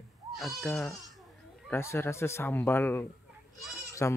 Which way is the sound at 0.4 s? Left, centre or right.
Centre.